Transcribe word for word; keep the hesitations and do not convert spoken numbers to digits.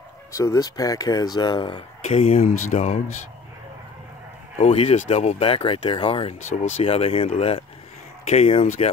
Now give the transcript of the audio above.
So this pack has uh, K M's dogs. Oh, he just doubled back right there hard. So we'll see how they handle that. K M's got